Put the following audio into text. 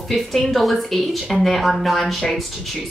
$15 each, and there are 9 shades to choose.